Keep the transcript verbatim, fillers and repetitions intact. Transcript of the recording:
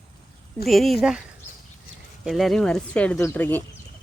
தெரியுதா? எல்லாரையும் வரிசையாக எடுத்து விட்ருக்கேன்.